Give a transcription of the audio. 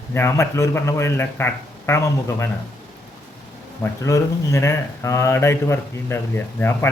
ഞാൻ മറ്റുള്ളവർ പറഞ്ഞ പോലെയല്ല, കട്ട മമ്മൂക്ക ഫാനാണ്. മറ്റുള്ളവരൊന്നും ഇങ്ങനെ ഹാർഡായിട്ട് വർക്ക് ചെയ്യുന്നുണ്ടാവില്ല. ഞാൻ പല